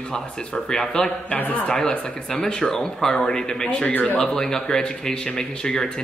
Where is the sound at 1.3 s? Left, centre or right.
Left.